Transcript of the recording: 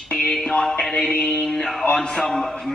Not editing on some